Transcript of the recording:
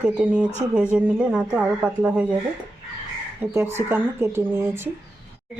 কেটে নিয়েছি, ভেজে নিলে না তো আরও পাতলা হয়ে যাবে। ক্যাপসিকামও কেটে নিয়েছি।